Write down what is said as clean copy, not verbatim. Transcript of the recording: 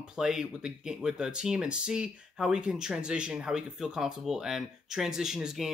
Play with the team and see how he can transition, how he can feel comfortable and transition his game.